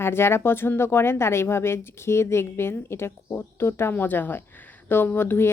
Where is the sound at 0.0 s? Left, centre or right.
Left.